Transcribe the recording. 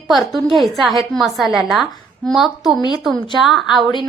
परतून घ्यायचं आहेत मसाल्याला. मग तुम्ही तुमच्या आवडीनुसार.